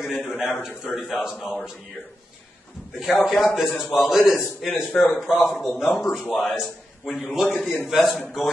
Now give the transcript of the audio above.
It into an average of $30,000 a year. The cow-calf business, while it is fairly profitable numbers-wise, when you look at the investment going